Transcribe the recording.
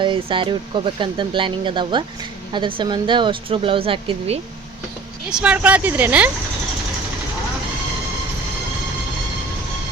Sari ಉಟ್ಕೋಬೇಕಂತ planning ಅದಾವ. ಅದ್ರ ಸಂಬಂಧ ಅಷ್ಟ್ರು ಬ್ಲೌಸ್ ಹಾಕಿದ್ವಿ. ಎಷ್ಟು ಮಾಡ್ಕೊಳತ್ತಿದ್ರೇನ?